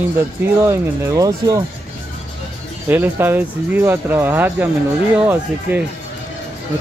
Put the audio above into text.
Invertido en el negocio. Él está decidido a trabajar, ya me lo dijo, así que.